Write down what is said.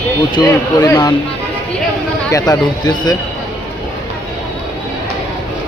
প্রচুর পরিমাণ ক্রেতা ঢুকতেছে।